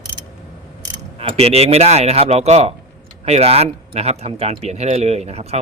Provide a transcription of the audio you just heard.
หากเปลี่ยนเองไม่ได้นะครับ เราก็ให้ร้านนะครับทำการเปลี่ยนให้ได้เลยนะครับเข้า